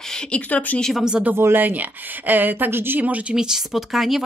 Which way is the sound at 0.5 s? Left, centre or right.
Left.